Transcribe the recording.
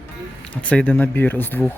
Це йде набір з двох.